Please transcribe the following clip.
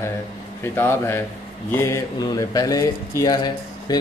है, खिताब है, ये उन्होंने पहले किया है। फिर।